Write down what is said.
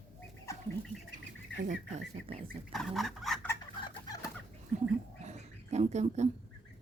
Azaka, Azaka, Azaka. Come, come, come.